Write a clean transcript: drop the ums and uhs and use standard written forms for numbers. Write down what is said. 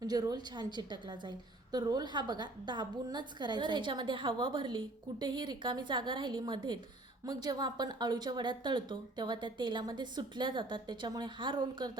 म्हणजे रोल छान चिटकला जाईल. तर रोल हा बघा दाबूनच करायचा. ह्याच्यामध्ये हवा भरली, कुठेही रिकामी जागा राहिली मध्येच, मग जेव्हा आपण अळूच्या वड्या तळतो तेव्हा त्या तेलामध्ये सुटल्या जातात. त्याच्यामुळे हा रोल करताना.